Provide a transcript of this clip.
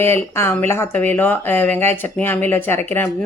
மிளகாய் துவையலோ வெங்காய சட்னியோ அம்மியில் வச்சு அரைக்கிறேன் அப்படின்னா.